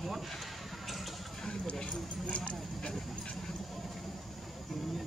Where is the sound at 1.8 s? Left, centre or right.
Left.